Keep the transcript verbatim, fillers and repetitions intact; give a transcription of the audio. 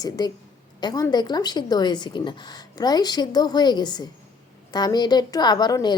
দেখ এখন দেখলাম সিদ্ধ হয়েছে কিনা, প্রায় সিদ্ধ হয়ে গেছে। তা আমি এটা একটু আবারও নেড়ে।